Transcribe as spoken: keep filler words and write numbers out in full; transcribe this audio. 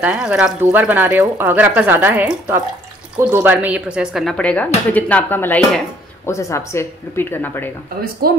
अगर आप दो बार बना रहे हो, अगर आपका ज़्यादा है तो आपको दो बार में ये प्रोसेस करना पड़ेगा, या फिर जितना आपका मलाई है उस हिसाब से रिपीट करना पड़ेगा। अब इसको।